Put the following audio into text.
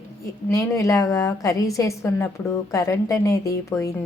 నేను ఇలాగా కర్రీ చేస్తున్నప్పుడు కరెంట్ అనేది పోయింది.